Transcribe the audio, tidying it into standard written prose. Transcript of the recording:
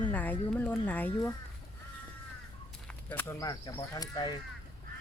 หลายอยู่ มันหล่นหลายอยู่ แต่ส่วนมากจะบ่ทันไก่